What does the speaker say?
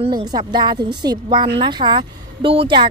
1 สัปดาห์ถึง 10 วันนะคะ ดูจาก